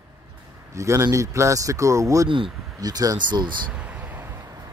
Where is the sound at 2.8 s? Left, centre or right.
Right.